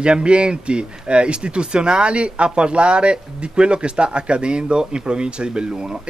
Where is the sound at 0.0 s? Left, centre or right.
Right.